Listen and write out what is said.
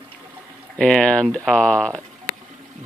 And